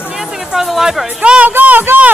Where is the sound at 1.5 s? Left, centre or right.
Right.